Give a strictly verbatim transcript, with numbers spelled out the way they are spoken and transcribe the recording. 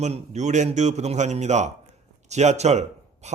뉴랜드 부동산입니다. 지하철.